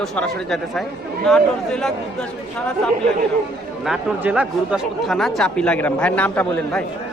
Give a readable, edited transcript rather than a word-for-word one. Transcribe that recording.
সরাসরি যেতে চাই। নাটোর জেলা, গুরুদাসপুর থানা, চাপিলা গ্রাম। নাটোর জেলা, গুরুদাসপুর থানা, চাপিলা গ্রাম। ভাইয়ের নামটা বলেন ভাই।